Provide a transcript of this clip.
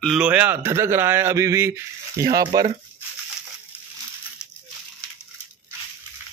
लोहा धधक रहा है अभी भी यहाँ पर।